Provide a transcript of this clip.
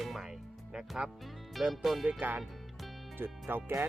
ยงใหม่นะครับ เริ่มต้นด้วยการ จุดเตาแก๊ส